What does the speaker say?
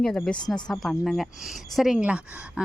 அதை பிஸ்னஸாக பண்ணுங்கள், சரிங்களா?